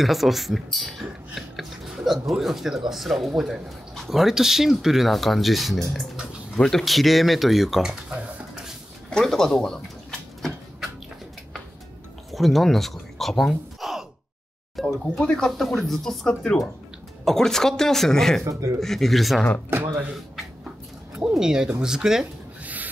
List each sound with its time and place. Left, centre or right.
0.0 s speech: centre
1.3 s a sound: centre
2.2 s speech: centre
8.1 s a sound: right
9.1 s speech: centre
12.3 s gasp: centre
14.8 s a sound: centre
15.2 s speech: centre
18.4 s speech: right
18.8 s speech: centre
21.3 s speech: centre
22.6 s rub: right